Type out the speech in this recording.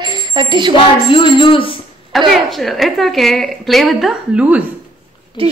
A tissue box. You lose. Okay, chill. It's okay. Play with the loose.